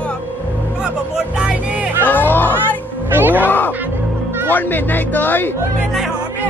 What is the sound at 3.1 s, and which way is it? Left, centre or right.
Speech, right.